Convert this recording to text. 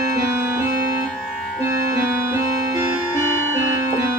(no speech)